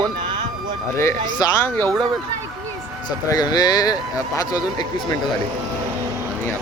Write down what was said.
अरे सांग, एवढा वेळ. 17 म्हणजे 5 वाजून 21 मिनटं झाली आणि.